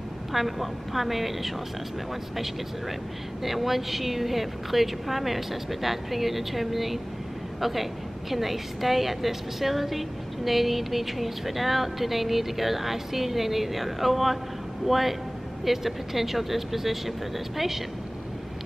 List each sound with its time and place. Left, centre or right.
0.3 s a woman's voice: centre
3.4 s a woman's voice: centre